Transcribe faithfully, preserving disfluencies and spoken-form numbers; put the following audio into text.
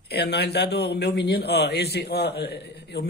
É, na realidade, o meu menino, ó, esse, ó, eu